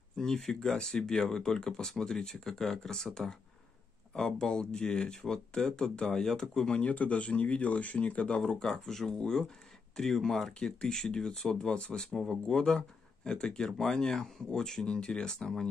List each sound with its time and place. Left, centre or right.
0.1 s a sound: centre
0.4 s speech: centre
6.7 s speech: left
8.5 s speech: centre